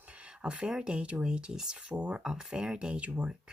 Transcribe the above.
A fair day's wages for a fair day's work.